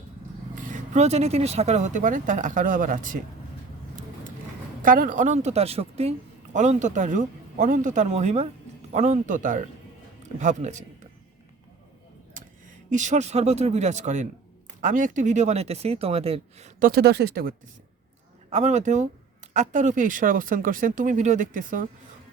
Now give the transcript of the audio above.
প্রয়োজনে তিনি সাকারও হতে পারেন, তার আকারও আবার আছে। কারণ অনন্ত তার শক্তি, অনন্ত তার রূপ, অনন্ত তার মহিমা, অনন্ত তার ভাবনা চিন্তা। ঈশ্বর সর্বত্র বিরাজ করেন। আমি একটি ভিডিও বানাইতেছি, তোমাদের তথ্য দেওয়ার চেষ্টা করতেছি। আমার মধ্যেও আত্মারূপে ঈশ্বর অবস্থান করছেন। তুমি ভিডিও দেখতেছো।